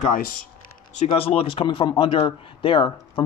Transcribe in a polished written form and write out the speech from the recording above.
Guys. See, guys, look, it's coming from under there. From